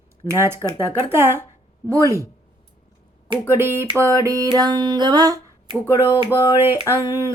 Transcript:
નાચ કરતાં કરતાં બોલી, કુકડી પડી રંગમાં, કુકડો બળે અંગ.